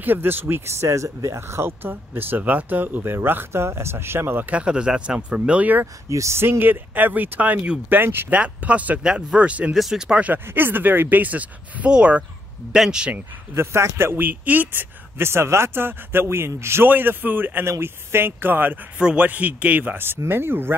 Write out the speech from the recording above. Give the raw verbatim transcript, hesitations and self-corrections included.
Of this week says, Ve'achalta, v'savata, uve'rachta, es Hashem Elokecha. Does that sound familiar? You sing it every time you bench. That pasuk, that verse in this week's parsha is the very basis for benching. The fact that we eat, v'savata, that we enjoy the food, and then we thank God for what He gave us. Many